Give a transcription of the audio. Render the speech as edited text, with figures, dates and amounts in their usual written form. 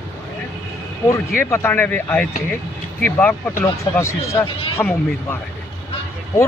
और ये बताने भी आए थे कि बागपत लोकसभा सीट से हम उम्मीदवार हैं। और।